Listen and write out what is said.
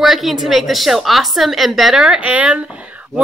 Working to make the show awesome and better, and